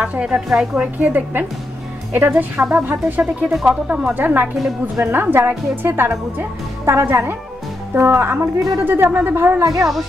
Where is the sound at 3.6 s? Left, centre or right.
Centre.